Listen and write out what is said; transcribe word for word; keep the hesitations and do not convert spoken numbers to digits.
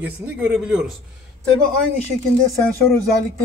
Bölgesinde görebiliyoruz. Tabi aynı şekilde sensör özellikleri.